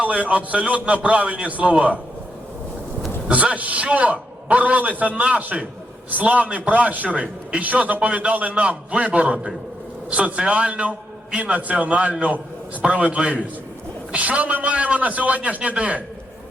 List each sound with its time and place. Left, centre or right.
0.0 s a man's voice: right
3.3 s a man's voice: right